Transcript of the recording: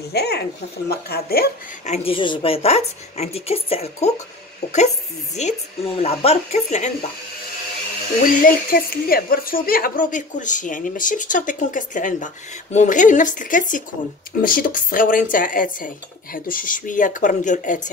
لا عندنا في المقادير عندي جوج بيضات، عندي كاس تاع الكوك وكاس الزيت، المهم العبار بكاس العنبه ولا الكاس اللي عبرتو به عبروا به كلشي، يعني ماشي باش شرط يكون كاس العنبه، المهم غير نفس الكاس يكون، ماشي دوك الصغيورين تاع اتاي، هادو شي شوية كبر من ديال اتاي.